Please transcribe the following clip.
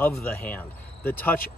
Of the hand. The touch.